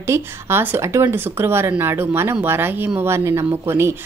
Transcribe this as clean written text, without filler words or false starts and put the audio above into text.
అటువంటి శుక్రవారం నాడు మనం వారాహి అమ్మవారిని నమ్ముకొని